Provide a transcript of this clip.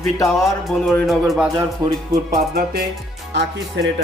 Tower, বনওয়ারীনগর বাজার, ফরিদপুর, পাবনাতে আকি sanitary.